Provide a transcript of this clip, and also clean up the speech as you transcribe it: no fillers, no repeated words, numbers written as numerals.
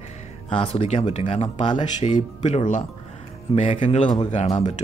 ആസ്വദിക്കാൻ പറ്റും. കാരണം പല ഷേപ്പിലുള്ള മേഘങ്ങൾ നമുക്ക് കാണാൻ പറ്റും.